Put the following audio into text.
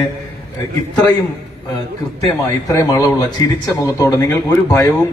ഇത്രയും കൃത്യമായി, ഇത്രയും അളവുള്ള ചിരിച്ച മുഖത്തോടെ നിങ്ങൾക്ക് ഒരു ഭയവും.